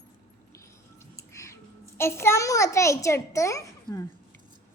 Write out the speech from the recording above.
Exam മാത്രം അയച്ചെടുത്ത്.